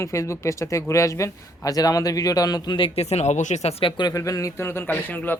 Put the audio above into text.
Facebook পেজটা থেকে ঘুরে আসবেন। আর যারা আমাদের ভিডিওটা নতুন দেখতেছেন, অবশ্যই সাবস্ক্রাইব করে ফেলবেন নিত্য নতুন কালেকশনগুলো।